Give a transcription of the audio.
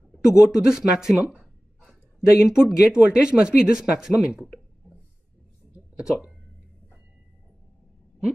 To go to this maximum, the input gate voltage must be this maximum input. That's all.